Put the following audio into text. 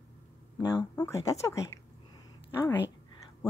No? Okay, that's okay. All right.